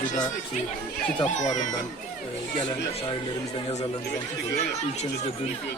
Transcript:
Buradaki kitap fuarından gelen şairlerimizden, yazarlarımızdan tutun. İlçemizde dün